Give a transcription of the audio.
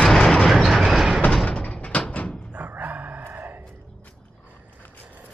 All right.